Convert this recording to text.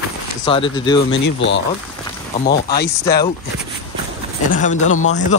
Decided to do a mini vlog. I'm all iced out and I haven't done a Maya the